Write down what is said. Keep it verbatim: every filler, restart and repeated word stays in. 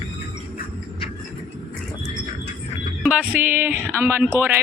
આંબા છે, આંબાન કોર.